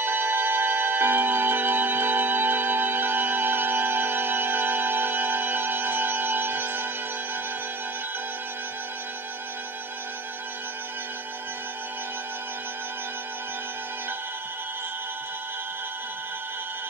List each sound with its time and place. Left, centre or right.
0.0 s music: right